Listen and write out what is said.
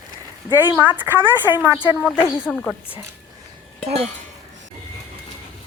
যেই মাছ খাবে সেই মাছের মধ্যে হিসুন করছে। ধরো।